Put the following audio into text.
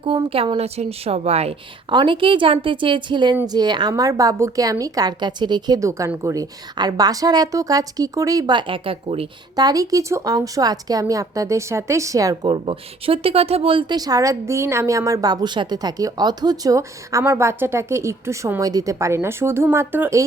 কেমন আছেন সবাই? অনেকেই জানতে চেয়েছিলেন যে আমার বাবুকে আমি কার কাছে রেখে দোকান করি আর বাসার এত কাজ কি করেই বা একা করি, তারই কিছু অংশ আজকে আমি আপনাদের সাথে শেয়ার করব। সত্যি কথা বলতে সারা দিন আমি আমার বাবুর সাথে থাকি, অথচ আমার বাচ্চাটাকে একটু সময় দিতে পারি না। শুধুমাত্র এই